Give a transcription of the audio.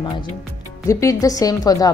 margin. Repeat the same for the